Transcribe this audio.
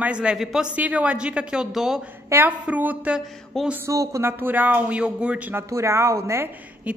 Mais leve possível. A dica que eu dou é a fruta, um suco natural, um iogurte natural, né?